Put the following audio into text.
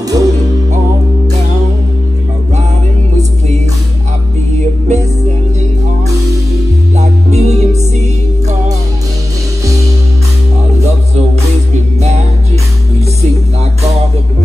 Wrote it all down. If my writing was clear, I'd be a best-selling author like William C. Faulkner. Our love's always been magic. We sing like all the.